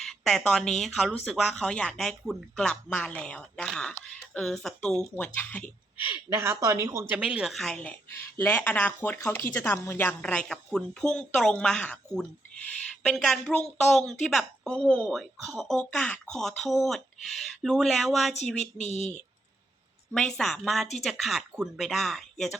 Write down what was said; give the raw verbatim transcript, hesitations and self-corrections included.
แต่ตอนนี้เขารู้สึกว่าเขาอยากได้คุณกลับมาแล้วนะคะ เออศัตรูหัวใจ นะคะ ตอนนี้คงจะไม่เหลือใครแหละ และอนาคตเขาคิดจะทำอย่างไรกับคุณพุ่งตรงมาหาคุณ เป็นการพุ่งตรงที่แบบโอ้โหขอโอกาสขอโทษ รู้แล้วว่าชีวิตนี้ ไม่สามารถที่จะขาดคุณไปได้ อยากจะ